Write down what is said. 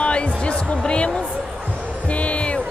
Nós descobrimos que